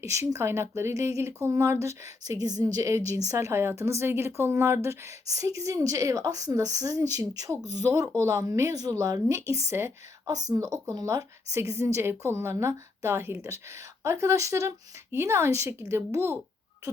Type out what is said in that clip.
Eşin kaynakları ile ilgili konulardır. 8. ev cinsel hayatınızla ilgili konulardır. 8. ev aslında sizin için çok zor olan mevzular ne ise aslında o konular 8. ev konularına dahildir. Arkadaşlarım, yine aynı şekilde bu